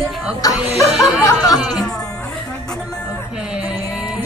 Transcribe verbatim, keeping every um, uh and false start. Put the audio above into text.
Okay. Okay.